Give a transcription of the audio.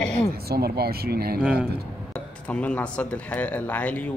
تحسهم 24 عين لو عديتهم. تطمنا على السد العالي.